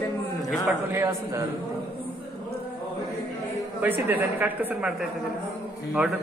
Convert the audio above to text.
हे पाठवलं, हे असं झालं. पैसे देतात आणि काटकसर मारता येते ऑर्डर.